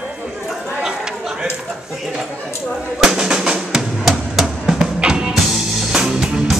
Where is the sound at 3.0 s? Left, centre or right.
Centre.